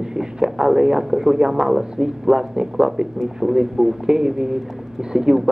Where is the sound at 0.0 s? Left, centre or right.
Centre.